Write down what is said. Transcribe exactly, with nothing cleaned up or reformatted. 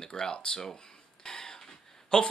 The grout. So hopefully.